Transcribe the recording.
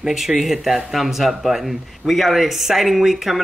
Make sure you hit that thumbs up button. We got an exciting week coming